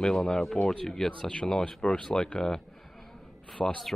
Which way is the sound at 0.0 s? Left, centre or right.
Centre.